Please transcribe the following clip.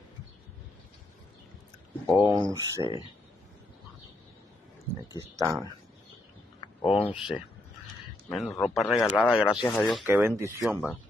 11. Aquí está. 11. Bueno, ropa regalada, gracias a Dios, qué bendición, va.